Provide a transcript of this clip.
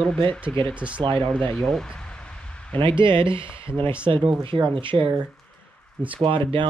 Little bit to get it to slide out of that yoke. And I did, and then I set it over here on the chair and squatted down.